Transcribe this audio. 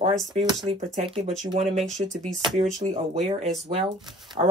Are spiritually protected, but you want to make sure to be spiritually aware as well. All